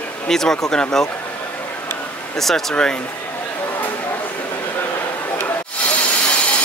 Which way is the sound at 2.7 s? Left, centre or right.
Centre.